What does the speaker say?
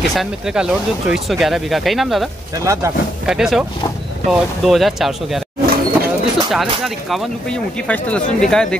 किसान मित्र का लोड जो 2411 बीघा। कई नाम दादा? कटे से हो? तो 2411। दोस्तों 4051 रुपये ये ऊँटी फर्स्ट लहसुन बिका है। देख।